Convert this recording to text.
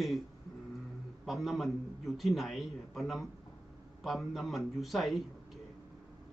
ປ້ຳນ້ຳມັນຢູ່ที่ไหน ປ້ຳນ້ຳມັນຢູ່ໃສ ໂອເຄ.